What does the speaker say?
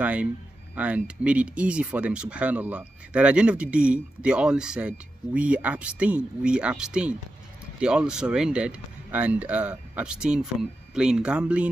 Time and made it easy for them, subhanallah. That at the end of the day, they all said, "We abstain, we abstain." They all surrendered and abstained from playing gambling.